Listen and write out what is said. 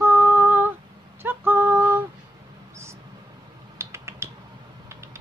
Choco.